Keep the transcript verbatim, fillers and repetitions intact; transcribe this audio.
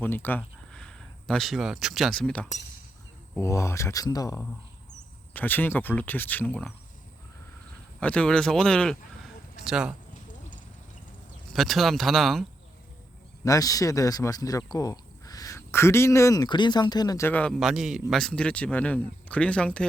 보니까 날씨가 춥지 않습니다. 우와, 잘 친다. 잘 치니까 블루티에서 치는구나. 하여튼 그래서 오늘 자 베트남 다낭 날씨에 대해서 말씀드렸고, 그린은 그린 상태는 제가 많이 말씀드렸지만은 그린 상태.